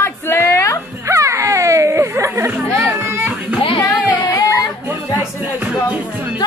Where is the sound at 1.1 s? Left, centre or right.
Right.